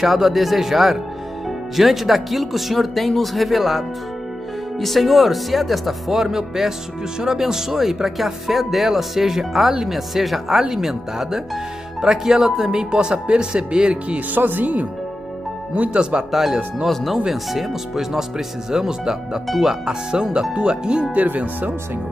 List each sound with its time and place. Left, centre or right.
0.0 s speech: centre; by 14.2 s right
14.3 s speech: right
15.9 s speech: right
16.3 s speech: centre; by 21.1 s right
21.1 s speech: right